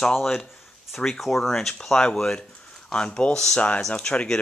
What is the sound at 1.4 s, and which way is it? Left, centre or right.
Speech, centre.